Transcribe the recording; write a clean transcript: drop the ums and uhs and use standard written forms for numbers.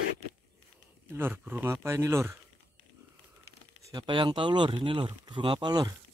Ini lur, burung apa ini lur? Siapa yang tahu lur? Ini lur, burung apa lur?